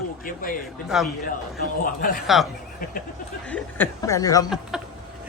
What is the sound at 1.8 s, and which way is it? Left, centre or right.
Speech, left.